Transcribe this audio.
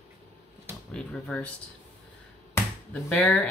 Read reversed. The Bear.